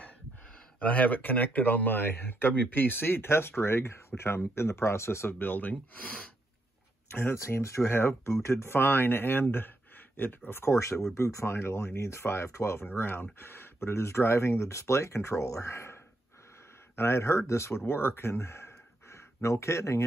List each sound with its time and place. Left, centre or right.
0.7 s speech: left
2.0 s speech: left
5.4 s speech: left
7.1 s speech: left